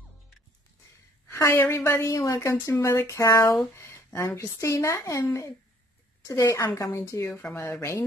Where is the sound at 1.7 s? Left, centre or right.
Left.